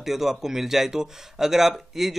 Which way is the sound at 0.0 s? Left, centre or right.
Centre.